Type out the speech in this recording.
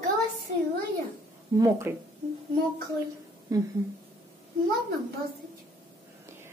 Красивая. Мокрый. Мокрый. Угу. Можно мазать.